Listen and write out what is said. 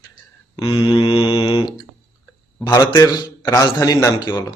ভারতের রাজধানীর নাম কি বলো?